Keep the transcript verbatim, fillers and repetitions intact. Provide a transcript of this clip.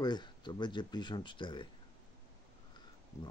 To będzie pięćdziesiąt cztery. No.